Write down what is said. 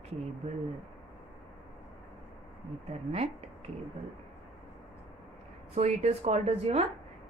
Cable. Ethernet cable. So it is called as your